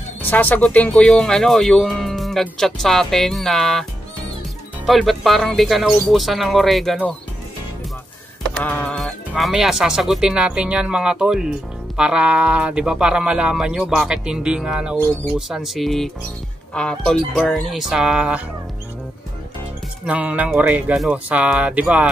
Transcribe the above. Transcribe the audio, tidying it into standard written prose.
Sasagutin ko yung ano, yung nagchat sa atin na, "Tol, ba't parang di ka naubusan ng oregano?" Diba? Mamaya sasagutin natin yan mga tol, para 'di ba, para malaman nyo bakit hindi nga nauubusan si Tol Bernie sa ng oregano sa, 'di ba?